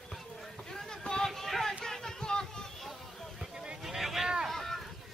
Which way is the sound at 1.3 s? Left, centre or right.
Centre.